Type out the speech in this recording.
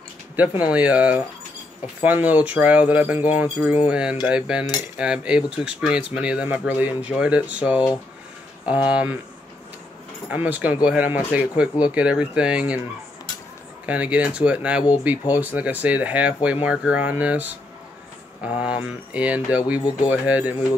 Definitely a fun little trial that I've been going through, and I'm able to experience many of them. I've really enjoyed it. So I'm just going to go ahead. I'm going to take a quick look at everything and kind of get into it, and I will be posting, like I say, the halfway marker on this. And we will go ahead and we will